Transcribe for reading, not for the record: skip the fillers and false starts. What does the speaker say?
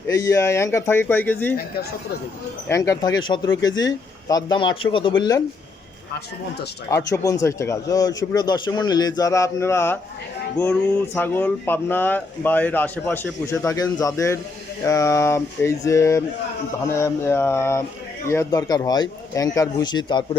এই অ্যাঙ্কার থাকে কয় KG? Anchor 17 KG. Anchor থাকে 17 কেজি, তার দাম 800 কত বললেন? 850 টাকা। 850 টাকা। তো সুপ্রিয় দর্শক মণ্ডলী, যারা আপনারা গরু ছাগল পাবনা বা এর আশেপাশে পুষে থাকেন, যাদের এই যে ধানে ইয়ের দরকার হয়, অ্যাঙ্কার ভুসি, তারপরে।